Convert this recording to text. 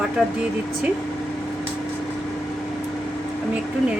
Butter দিয়ে দিচ্ছি। আমি একটু নেড়ে।